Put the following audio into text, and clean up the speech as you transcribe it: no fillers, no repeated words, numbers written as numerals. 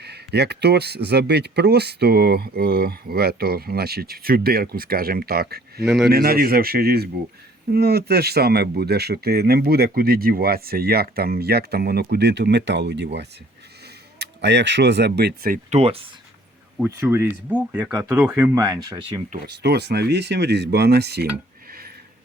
Як торс забить просто в ето, значить, в цю дирку, скажімо так, не нарізавши різьбу. Ну, те ж саме буде, що ти не буде куди діватися, як там воно, куди то металу діватися. А якщо забити цей торс у цю різьбу, яка трохи менша, ніж торс, торс на 8, різьба на 7.